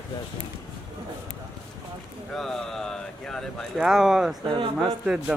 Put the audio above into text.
क्या हाल है भाई? क्या हुआ सर, मस्त एकदम।